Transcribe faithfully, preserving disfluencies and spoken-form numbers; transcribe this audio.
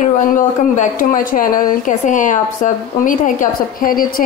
Everyone, welcome back to my channel. कैसे हैं आप सब? उम्मीद है कि आप सब खैरियत से।